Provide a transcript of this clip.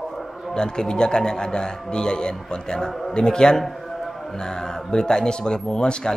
Dan kebijakan yang ada di IAIN Pontianak. Demikian, nah, berita ini sebagai pengumuman sekali.